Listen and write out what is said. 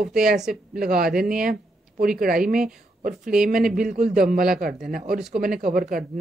कोफ्ते ऐसे लगा देने हैं पूरी कढ़ाई में और फ्लेम मैंने बिल्कुल दम वाला कर देना है और इसको मैंने कवर कर देना।